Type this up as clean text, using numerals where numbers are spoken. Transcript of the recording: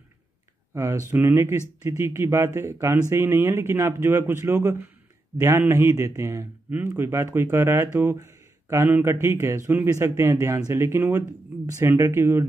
सुनने की स्थिति की बात कान से ही नहीं है, लेकिन आप जो है कुछ लोग ध्यान नहीं देते हैं। कोई बात कोई कह रहा है तो कान उनका ठीक है, सुन भी सकते हैं ध्यान से, लेकिन वो सेंडर की ओर।